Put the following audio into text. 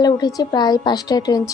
উঠেছি, প্রায় 5টায় ট্রেন।